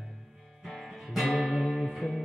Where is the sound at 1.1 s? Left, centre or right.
Centre.